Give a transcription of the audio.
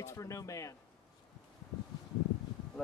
For no man.